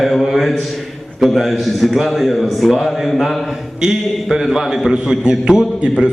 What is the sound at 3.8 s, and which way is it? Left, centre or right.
A man's voice, centre.